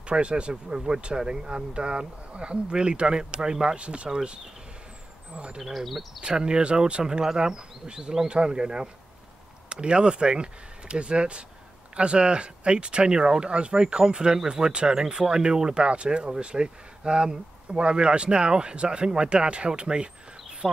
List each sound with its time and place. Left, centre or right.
0.0 s speech: right
3.7 s speech: right
5.6 s speech: centre
6.2 s speech: right
20.6 s speech: centre